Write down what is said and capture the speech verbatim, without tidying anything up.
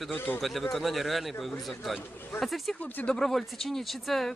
Підготовка для виконання реальних бойових завдань. А це всі хлопці добровольці чи ні? Чи це